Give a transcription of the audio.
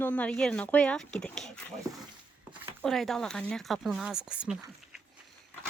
Onları yerine koyak gidek. Orayı da alak anne, kapının ağız kısmını.